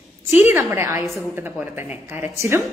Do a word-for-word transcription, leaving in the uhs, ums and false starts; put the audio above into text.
ചിരി നമ്മുടെ ആയുസ് കൂട്ടുന്ന പോലെ തന്നെ കരച്ചിലും.